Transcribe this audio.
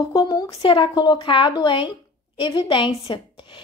Comum que será colocado em evidência.